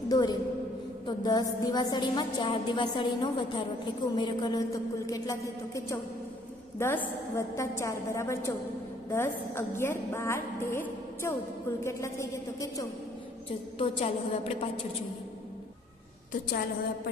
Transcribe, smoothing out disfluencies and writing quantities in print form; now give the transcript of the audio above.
દોરેલું. તો 10 દીવાસળીમાં 4 દીવાસળીનો વધારો એટલે કે ઉમેરો કરો તો કુલ કેટલા થાય? તો કે 14. 10 વત્તા 4 બરાબર 14. 10, 11, 12, 13, 14. કુલ કેટલા થઈ ગયા? તો કે 14. તો ચાલો હવે આપણે પાછળ જોઈએ. તો ચાલો હવે આપણે.